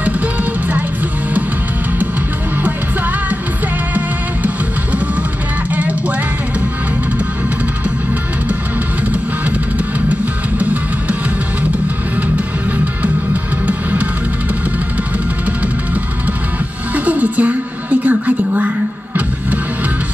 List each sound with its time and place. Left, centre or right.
0.0 s music: right
2.5 s music: right
5.7 s music: right
9.1 s music: right
15.4 s music: right